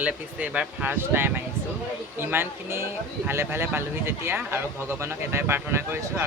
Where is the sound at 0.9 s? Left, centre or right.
Right.